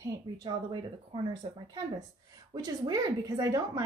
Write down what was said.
Paint reach all the way to the corners of my canvas, which is weird because I don't mind.